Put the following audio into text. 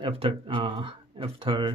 After